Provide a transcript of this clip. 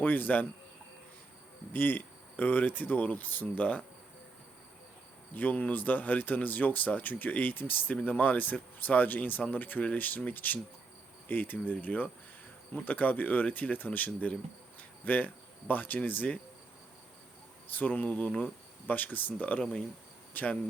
O yüzden bir öğreti doğrultusunda yolunuzda haritanız yoksa, çünkü eğitim sisteminde maalesef sadece insanları köleleştirmek için eğitim veriliyor. Mutlaka bir öğretiyle tanışın derim ve bahçenizi sorumluluğunu başkasında aramayın. Kendiniz.